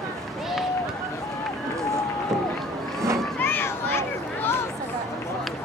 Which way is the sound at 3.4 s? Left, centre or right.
Left.